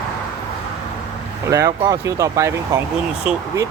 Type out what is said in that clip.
แล้วก็คิวต่อไปเป็นของคุณสุวิทย์